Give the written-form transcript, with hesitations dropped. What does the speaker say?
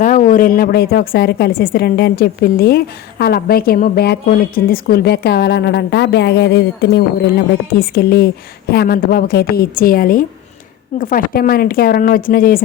ఊరు వెళ్ళినప్పుడు అయితే ఒకసారి కలిసేసి రండి అని చెప్పింది. వాళ్ళ అబ్బాయికి ఏమో బ్యాగ్ కొనిచ్చింది, స్కూల్ బ్యాగ్ కావాలన్నాడంట. బ్యాగ్ ఏదైతే మేము ఊరు వెళ్ళినప్పుడు అయితే తీసుకెళ్ళి హేమంత్ బాబుకి అయితే ఇచ్చేయాలి. ఇంకా ఫస్ట్ టైం మన ఇంటికి ఎవరన్నా వచ్చినా చేసిన.